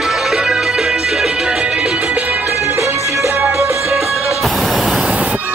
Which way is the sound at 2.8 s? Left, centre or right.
Right.